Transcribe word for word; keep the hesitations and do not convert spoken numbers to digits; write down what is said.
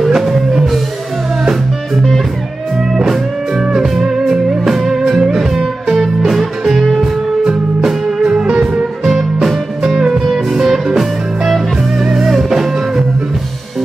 (no speech)